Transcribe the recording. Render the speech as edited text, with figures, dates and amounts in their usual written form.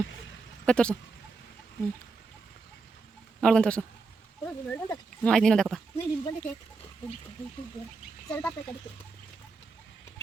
ಕತ್ತು ತೋರಿಸು. ಹ್ಞೂ, ಅವಳಿಗೊಂದು ತೋರಿಸು. ಹ್ಞೂ, ಆಯ್ತು, ನೀನೊಂದು ಹಾಕಪ್ಪ. ಸ್ವಲ್ಪ.